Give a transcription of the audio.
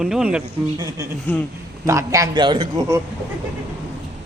โยนกัน ตักอย่างเดียวเลยกู